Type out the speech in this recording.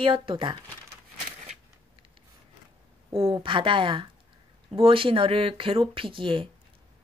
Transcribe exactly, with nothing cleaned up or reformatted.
뛰었도다. 오 바다야, 무엇이 너를 괴롭히기에.